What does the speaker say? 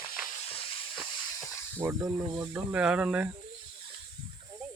గొడ్డళ్ళు గొడ్డళ్ళు ఏడున్నాయి?